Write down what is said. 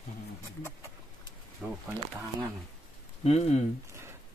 Loh, banyak tangan.